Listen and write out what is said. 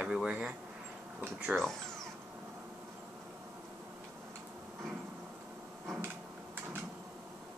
Everywhere here with a drill.